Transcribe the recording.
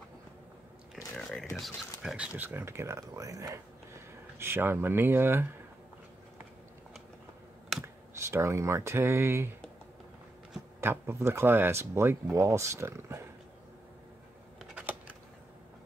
Alright, I guess those packs are just going to have to get out of the way there. Sean Mania. Starling Marte. Top of the class, Blake Walston.